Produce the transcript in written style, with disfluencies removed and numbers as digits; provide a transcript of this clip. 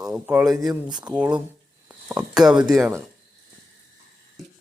കോളേജും സ്കൂളും ഒക്കെ അവധിയാണ്.